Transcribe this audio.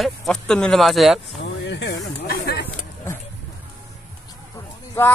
कस्तो मिठो मासु यार।